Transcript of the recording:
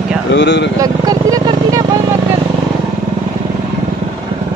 रुक रुक रुक। करती रह, करती रह, बंद मत कर।